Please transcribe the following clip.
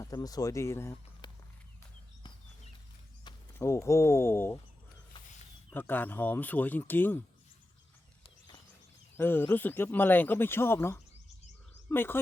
แต่มันสวยดีนะครับ โอ้โห ผักกาดหอมสวยจริงๆ เออ รู้สึกว่าแมลงก็ไม่ชอบเนาะ ไม่ค่อย